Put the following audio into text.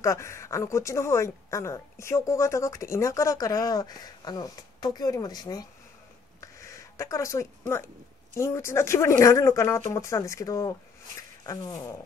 こっちの方は標高が高くて田舎だから、東京よりもですね。だからそう、まあ、陰鬱な気分になるのかなと思ってたんですけど、